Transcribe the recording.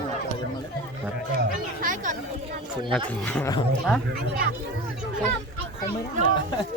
ครับ มาถึง ฮะ คงไม่ได้